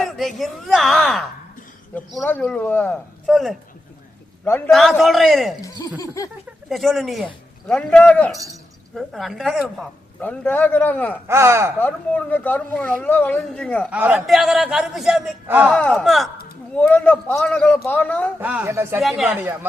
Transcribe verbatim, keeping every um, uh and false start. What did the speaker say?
டேய், இருடா. எப்படா சொல்லுவ? சொல்லு. ரெண்டு நான் சொல்றேன் இரு. சரி, சொல்லு நீ. ரெண்டு ஏக்கர். ரெண்டாயிரம் இருப்பான். ரெண்டு ஏக்கராங்க. கரும்பு விடுங்க, கரும்பு நல்லா விளைஞ்சுங்க. ரெண்டு ஏக்கரா கருப்பு சாமி. ஆமா. பூரா இந்த பானைகளை பானை. என்ன சட்டி பானையா?